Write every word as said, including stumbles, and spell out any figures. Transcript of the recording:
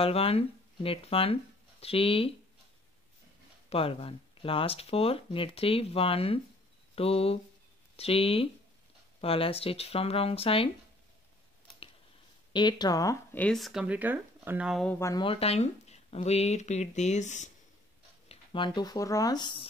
Purl one, knit one, three, purl one. Last four, knit three, one, two, three, purl a stitch from wrong side. Eight row is completed. Now one more time we repeat these one to four rows.